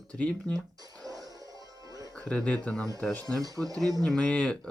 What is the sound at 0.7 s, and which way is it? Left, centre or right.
Music, right.